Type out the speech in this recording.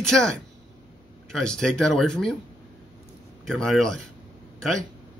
Time tries to take that away from you, get them out of your life. Okay?